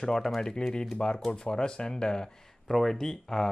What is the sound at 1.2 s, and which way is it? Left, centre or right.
Speech, centre.